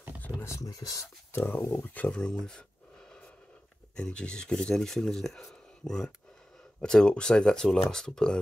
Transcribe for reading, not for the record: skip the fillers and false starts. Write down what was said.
So let's make a start. What we're covering with. Energy's as good as anything, isn't it? Right. I tell you what, we'll save that till last. We'll put that.